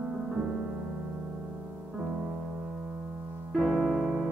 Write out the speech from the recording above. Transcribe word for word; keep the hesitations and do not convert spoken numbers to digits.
(no speech)